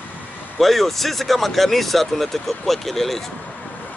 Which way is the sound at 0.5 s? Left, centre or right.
Centre.